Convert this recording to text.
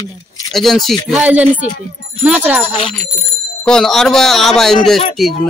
Agency पे? हाँ, agency पे नाच रहा था वहाँ पे। कौन अरबा आबा इंडस्ट्रीज में?